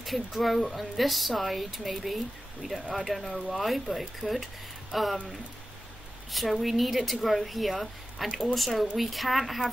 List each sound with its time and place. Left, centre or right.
0.0 s speech: centre
3.3 s speech: centre
3.5 s speech: centre